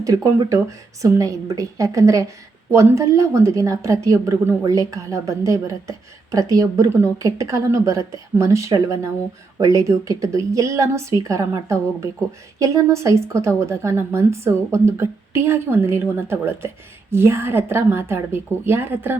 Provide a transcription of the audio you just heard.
ತಿಳ್ಕೊಂಬಿಟ್ಟು ಸುಮ್ಮನೆ ಇದ್ಬಿಡಿ. ಯಾಕಂದರೆ ಒಂದಲ್ಲ ಒಂದು ದಿನ ಪ್ರತಿಯೊಬ್ಬರಿಗೂ ಒಳ್ಳೆ ಕಾಲ ಬಂದೇ ಬರುತ್ತೆ, ಪ್ರತಿಯೊಬ್ಬರಿಗೂ ಕೆಟ್ಟ ಕಾಲನೂ ಬರುತ್ತೆ. ಮನುಷ್ಯರಲ್ವ ನಾವು, ಒಳ್ಳೆಯದು ಕೆಟ್ಟದ್ದು ಎಲ್ಲನೂ ಸ್ವೀಕಾರ ಮಾಡ್ತಾ ಹೋಗಬೇಕು. ಎಲ್ಲನೂ ಸಹಿಸ್ಕೋತಾ ಹೋದಾಗ ನಮ್ಮ ಮನಸ್ಸು ಒಂದು ಗಟ್ಟಿಯಾಗಿ ಒಂದು ನಿಲುವನ್ನು ತಗೊಳುತ್ತೆ. ಯಾರ ಹತ್ರ ಮಾತಾಡಬೇಕು, ಯಾರ ಹತ್ರ.